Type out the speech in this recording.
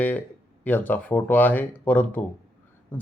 यांचा फोटो आहे, परंतु.